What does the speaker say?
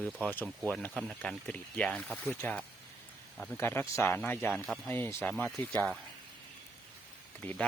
อพอสมควรนะครับในการกรีดยางครับเพื่อจะ เป็นการรักษาหน้ายางครับให้สามารถที่จะ กรีดได้